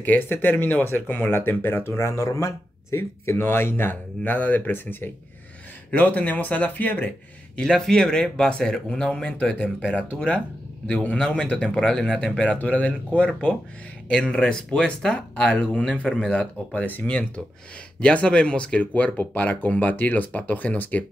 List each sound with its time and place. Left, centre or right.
0.0 s speech: left
2.0 s speech: left
3.0 s speech: left
7.5 s speech: centre
10.9 s speech: left
11.8 s speech: centre
12.4 s speech: left
14.3 s speech: centre; by 21.0 s left